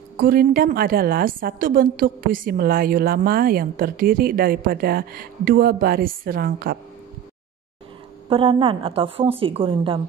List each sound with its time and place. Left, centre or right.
0.2 s a woman's voice: right
8.3 s a woman's voice: centre